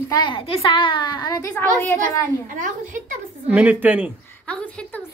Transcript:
9، أنا 9 وهي 8. أنا هاخد حتة بس صغيرة. من التاني؟ هاخد حتة بس.